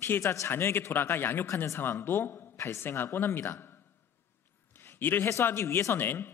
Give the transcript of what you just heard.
피해자 자녀에게 돌아가 양육하는 상황도 발생하곤 합니다. 이를 해소하기 위해서는